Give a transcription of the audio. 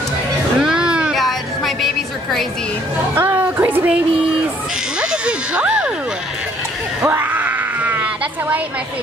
Yeah, just my babies are crazy. Oh, crazy babies. Look at you go. Wow, that's how I eat my food.